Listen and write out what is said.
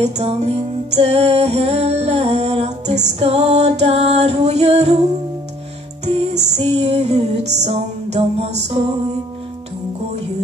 Vet de inte heller att det skadar och gör ont? Det ser ju ut som de har skoj. De går ju.